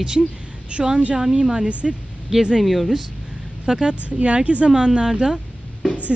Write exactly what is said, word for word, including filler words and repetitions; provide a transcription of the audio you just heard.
İçin şu an camiyi maalesef gezemiyoruz. Fakat ileriki zamanlarda.